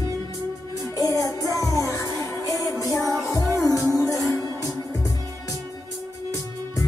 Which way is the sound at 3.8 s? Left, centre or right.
Right.